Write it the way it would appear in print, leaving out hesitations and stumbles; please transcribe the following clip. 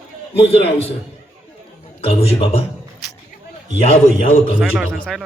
मुजरा साहेब. कान्होजी बाबा, याव याव कान्होजी बाबा.